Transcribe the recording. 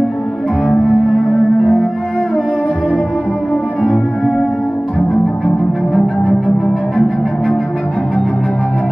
(no speech)